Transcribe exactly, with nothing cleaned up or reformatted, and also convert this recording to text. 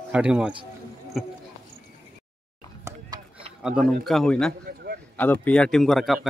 ᱟᱹᱰᱤ ᱢᱚᱡᱽ। ᱟᱫᱚ ᱱᱚᱝᱠᱟ ᱦᱩᱭᱱᱟ। ᱟᱫᱚ ᱯᱮᱭᱟ ᱴᱤᱢ ᱠᱚ ᱨᱟᱠᱟᱵ।